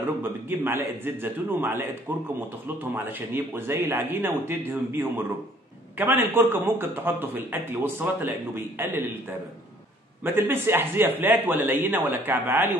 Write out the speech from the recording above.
الركبة بتجيب معلقه زيت زيتون ومعلقة كركم وتخلطهم علشان يبقوا زي العجينة وتدهن بيهم الركبة. كمان الكركم ممكن تحطه في الأكل والسلطة لأنه بيقلل الالتهابات. ما تلبسش أحذية فلات ولا لينه ولا كعب عالي.